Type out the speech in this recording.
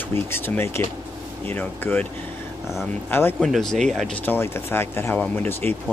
Tweaks to make it, you know, good. I like Windows 8. I just don't like the fact that how on Windows 8.